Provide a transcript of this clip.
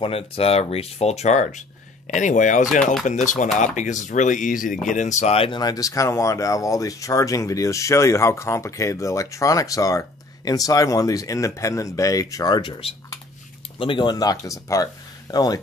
When it's reached full charge. Anyway, I was going to open this one up because it's really easy to get inside, and I just kind of wanted to have all these charging videos show you how complicated the electronics are inside one of these independent bay chargers. Let me go and knock this apart. It only